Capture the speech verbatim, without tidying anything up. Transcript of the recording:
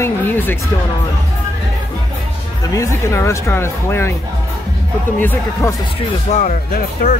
Music's going on. The music in our restaurant is blaring, but the music across the street is louder. Then a third.